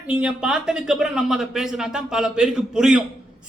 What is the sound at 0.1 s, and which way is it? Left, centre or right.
Speech, centre.